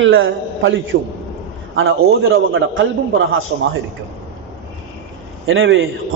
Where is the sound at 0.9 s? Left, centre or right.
Right.